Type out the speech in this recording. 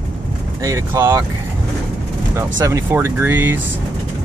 8 o'clock, about 74 degrees.